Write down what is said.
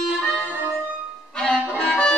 (no speech)